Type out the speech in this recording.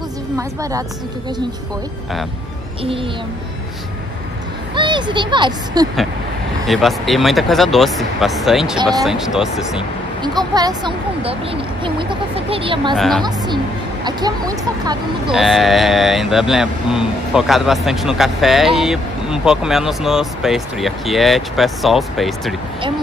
Inclusive mais baratos do que o que a gente foi. É. E é isso, tem vários. E muita coisa doce, bastante, bastante doce, assim. Em comparação com Dublin, tem muita cafeteria, mas não assim. Aqui é muito focado no doce. É, em Dublin é focado bastante no café e um pouco menos nos pastry. Aqui é tipo, é só os pastry. É.